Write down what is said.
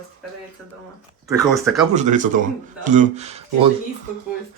Подивитися дома. Ти холостяка будеш дивитися вдома? Да. Ну, от. Тишині і спокойствии.